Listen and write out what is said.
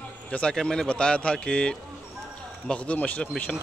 जैसा कि मैंने बताया था कि मखदूम अशरफ मिशन।